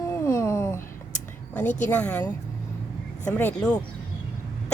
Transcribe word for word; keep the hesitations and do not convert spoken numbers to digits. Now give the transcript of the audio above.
ม วันนี้กินอาหาร สำเร็จรูป